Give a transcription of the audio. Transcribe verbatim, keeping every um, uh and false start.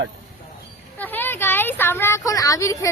তো hey guys, আমরা এখন আবির।